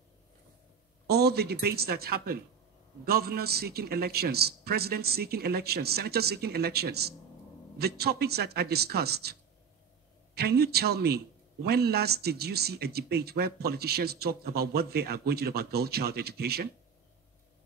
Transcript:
All the debates that happen, governors seeking elections, presidents seeking elections, senators seeking elections, the topics that are discussed, can you tell me when last did you see a debate where politicians talked about what they are going to do about girl child education?